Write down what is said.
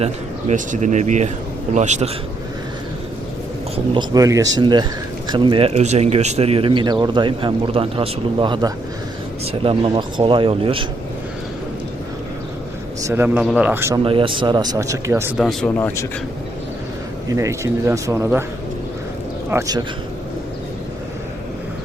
Mescid-i Nebi'ye ulaştık. Kumluk bölgesinde kılmaya özen gösteriyorum. Yine oradayım. Hem buradan Resulullah'ı da selamlamak kolay oluyor. Selamlamalar akşamla yatsı arası açık. Yatsıdan sonra açık. Yine ikindiden sonra da açık.